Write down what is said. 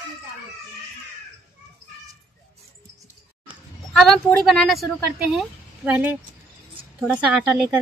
अब हम पूड़ी बनाना शुरू करते हैं। पहले थोड़ा सा आटा लेकर।